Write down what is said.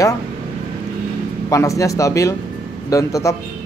Panasnya stabil dan tetap.